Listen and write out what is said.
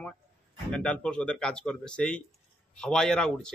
Central force ওদের কাজ করবে, সেই হাওয়ায় এরা উড়ছে।